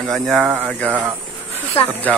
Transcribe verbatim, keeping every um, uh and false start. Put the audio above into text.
Tangganya agak Susah. Terjal.